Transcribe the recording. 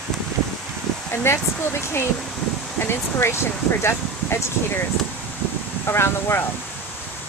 And that school became an inspiration for deaf educators around the world.